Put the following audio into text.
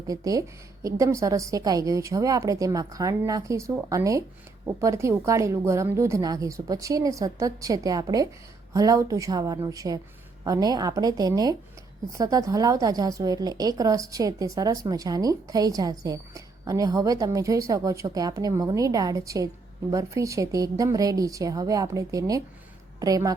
કે તે એકદમ સરસ શેકાઈ ગયું છે. હવે આપણે તેમાં ખાંડ નાખીશું અને ઉપરથી ઉકાળેલું ગરમ દૂધ નાખીશું. પછી એને સતત છે તે આપણે હલાવતું જવાનું છે અને આપણે તેને સતત હલાવતા જઈશું એટલે એક રસ છે તે સરસ મજાની થઈ જશે. અને હવે તમે જોઈ શકો છો કે આપણે મગની દાળ છે, બરફી છે તે એકદમ રેડી છે. હવે આપણે તેને ટ્રેમાં